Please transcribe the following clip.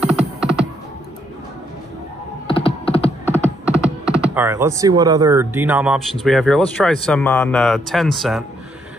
All right, let's see what other denom options we have here. Let's try some on 10 cent.